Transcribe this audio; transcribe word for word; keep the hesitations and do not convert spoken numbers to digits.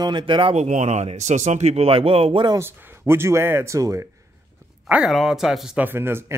On it that I would want on it. So some people are like, well, what else would you add to it? I got all types of stuff in this.